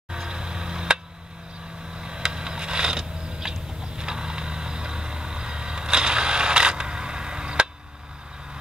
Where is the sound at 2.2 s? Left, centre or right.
Centre.